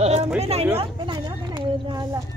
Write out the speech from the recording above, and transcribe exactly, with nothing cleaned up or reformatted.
Bên này nữa, bên này nữa, bên này là, là.